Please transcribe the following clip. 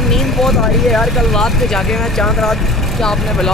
नींद बहुत आ रही है यार, कल रात के जागे मैं चांद रात क्या आपने।